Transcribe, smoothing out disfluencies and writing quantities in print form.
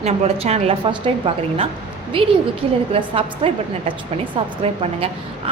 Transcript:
நம்மளோட சேனலை first time பார்க்குறீங்கன்னா வீடியோக்கு கீழே இருக்கிற சப்ஸ்கிரைப் பட்டனை டச் பண்ணி சப்ஸ்கிரைப் பண்ணுங்கள்.